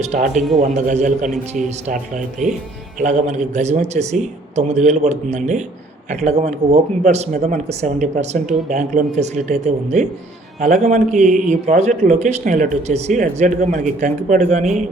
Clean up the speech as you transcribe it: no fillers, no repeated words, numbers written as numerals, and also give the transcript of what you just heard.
Starting 100 గజాల కాడ నుంచి స్టార్ట్ అవుతాయి. అలాగే మనకి గజం వచ్చేసి 9,000 పడుతుందండి. అట్లాగే మనకు ఓపెన్ ప్లాట్స్ మీద మనకి 70% bank loan facility అయితే ఉంది. అలాగే మనకి ఈ project location highlight వచ్చేసి ఎగ్జాక్ట్గా మనకి కంకిపాడు కానీ